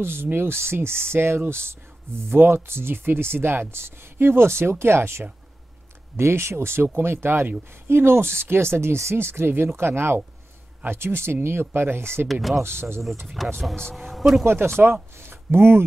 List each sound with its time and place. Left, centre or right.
0.0 s speech: right
12.3 s speech: centre
12.6 s speech: right
13.4 s speech: centre
14.4 s speech: right